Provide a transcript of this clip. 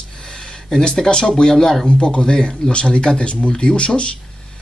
En este caso voy a hablar un poco de los alicates multiusos.